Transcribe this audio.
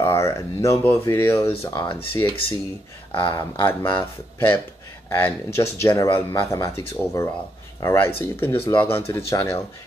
Are a number of videos on CXC, AddMath, PEP, and just general mathematics overall. All right, so you can just log on to the channel.